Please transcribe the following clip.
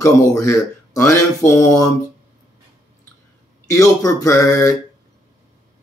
Come over here uninformed, ill-prepared.